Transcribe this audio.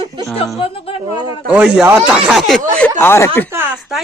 ওই যে আবার তাকায়, আবার।